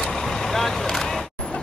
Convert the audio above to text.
Gotcha.